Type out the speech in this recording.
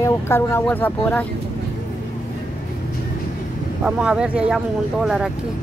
Voy a buscar una bolsa por ahí. Vamos a ver si hallamos un dólar aquí.